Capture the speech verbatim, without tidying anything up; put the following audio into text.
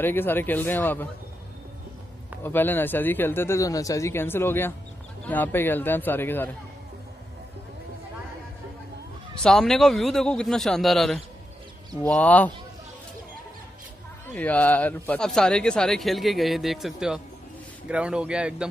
सारे के सारे खेल रहे हैं वहाँ पे। और पहले नशाजी खेलते थे तो नशाजी कैंसिल हो गया, यहाँ पे खेलते हैं अब सारे के सारे। सामने का व्यू देखो कितना शानदार आ रहा है, वाह यार। अब सारे के सारे खेल के गए, देख सकते हो आप, ग्राउंड हो गया एकदम।